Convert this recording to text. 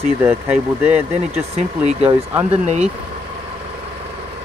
See the cable there, then it just simply goes underneath.